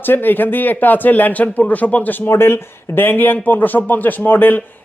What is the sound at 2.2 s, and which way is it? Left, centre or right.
Speech, left.